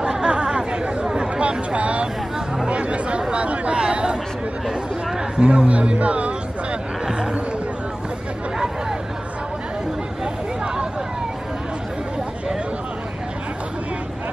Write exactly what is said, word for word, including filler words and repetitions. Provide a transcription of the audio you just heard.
Mm.